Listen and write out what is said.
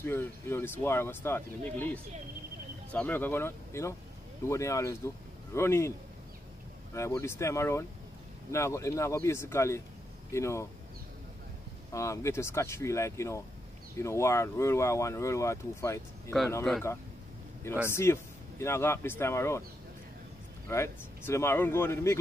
Where, you know, this war gonna start in the Middle East. So America gonna, you know, do what they always do, run in. Right, but this time around, dem nah go basically, you know, get a scotch free like, you know, war, World War I, World War II fight, you know, in America. You know, safe, you know, go up this time around. Right? So dem a run go to the Middle